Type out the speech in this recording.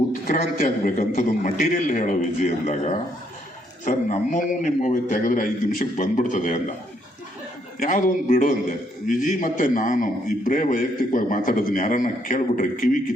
ಉತ್ಕ್ರಾಂತಿ ಆಗ್ಬೇಕಂಥದ್ದೊಂದು material ಹೇಳೋ ವಿಜಿ ಅಂದಾಗ, sir ನಮ್ಮವು ನಿಮ್ಮವೇ ತೆಗೆದ್ರೆ 5 ನಿಮಿಷಕ್ಕೆ ಬಂದ್ಬಿಡ್ತದೆ ಅಂದ. ಯಾವುದೋ ಒಂದು ಬಿಡು ಅಂದೆ. ವಿಜಿ ಮತ್ತೆ ನಾನು ಇಬ್ಬರೇ ವೈಯಕ್ತಿಕವಾಗಿ ಮಾತಾಡೋದನ್ನ ಯಾರನ್ನ ಕೇಳ್ಬಿಟ್ರೆ ಕಿವಿ.